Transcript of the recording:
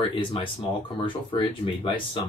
Is my small commercial fridge made by Summit.